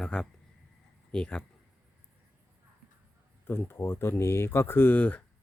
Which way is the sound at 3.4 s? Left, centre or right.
Left.